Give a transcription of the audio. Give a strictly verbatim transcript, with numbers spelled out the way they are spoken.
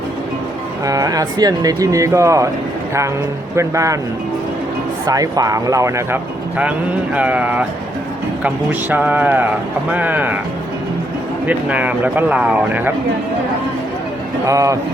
อาอาเซียนในที่นี้ก็ทางเพื่อนบ้าน ซ้ายขวาของเรานะครับ ทั้งอ่า กัมพูชา พม่า เวียดนามแล้วก็ลาวนะครับ เอ่อ